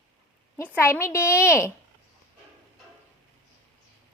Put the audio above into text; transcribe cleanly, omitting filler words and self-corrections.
นิสัยไม่ดี